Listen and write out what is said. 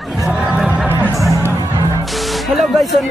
Hello guys and